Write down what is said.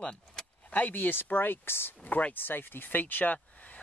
ABS brakes, great safety feature.